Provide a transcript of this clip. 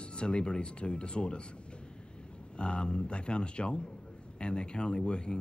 Celebrities to disorders. They found us Joel, and they're currently working.